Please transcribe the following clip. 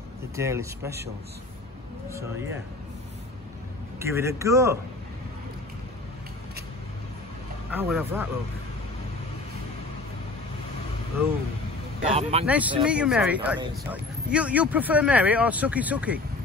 The daily specials. So yeah, give it a go. I would have that look. Oh. Nice to meet you, Mary. You prefer Mary or Suki Suki?